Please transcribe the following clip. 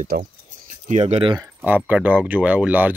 देता हूँ कि अगर आपका डॉग जो है वो लार्ज।